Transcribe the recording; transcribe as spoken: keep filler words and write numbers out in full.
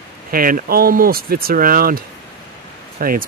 Hand almost fits around. I think it's